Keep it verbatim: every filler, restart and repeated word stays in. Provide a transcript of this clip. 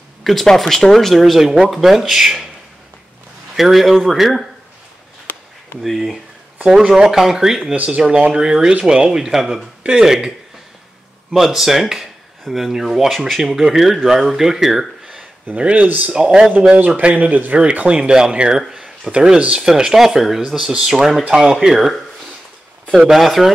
Good spot for storage. There is a workbench area over here. The floors are all concrete, and this is our laundry area as well. We have a big mud sink, and then your washing machine will go here, dryer will go here. And there is, all the walls are painted. It's very clean down here, but there is finished off areas. This is ceramic tile here. Full bathroom.